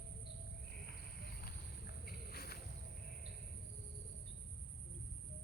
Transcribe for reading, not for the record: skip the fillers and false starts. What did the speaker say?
(no speech)